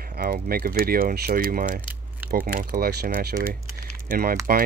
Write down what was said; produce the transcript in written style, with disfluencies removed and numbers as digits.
I'll make a video and show you my Pokemon collection actually. In my